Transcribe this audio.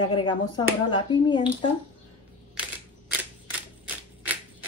Agregamos ahora la pimienta.